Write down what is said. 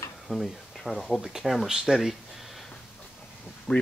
Let me try to hold the camera steady.